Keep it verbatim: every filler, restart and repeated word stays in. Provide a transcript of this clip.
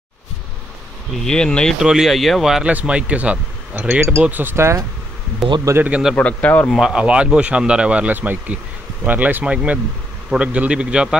ये नई ट्रॉली आई है वायरलेस माइक के साथ। रेट बहुत सस्ता है, बहुत बजट के अंदर प्रोडक्ट है और आवाज़ बहुत शानदार है वायरलेस माइक की। वायरलेस माइक में प्रोडक्ट जल्दी बिक जाता है।